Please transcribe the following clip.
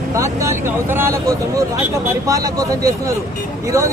తాత్కాలిక అవసరాల కోసము, రాష్ట్ర పరిపాలన కోసం చేస్తున్నారు. ఈరోజు.